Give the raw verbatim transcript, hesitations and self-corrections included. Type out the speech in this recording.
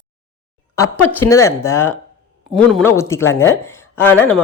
அப்போ சின்னதாக இருந்தால் மூணு மூணாக ஊற்றிக்கலாங்க. ஆனால் நம்ம.